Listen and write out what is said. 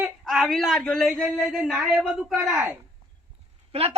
આવી લારીઓ લઈ જઈને લઈ જઈને ના એ બધું કરાય. પેલા.